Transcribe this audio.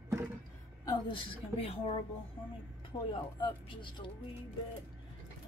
Oh, this is gonna be horrible. Let me pull y'all up just a wee bit.